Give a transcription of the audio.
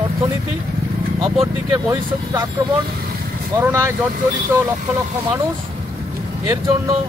অর্থনীতি, অপরদিকে বহিঃশত্রুর আক্রমণ, করোনায় জর্জরিত লক্ষ লক্ষ মানুষ, এর জন্য।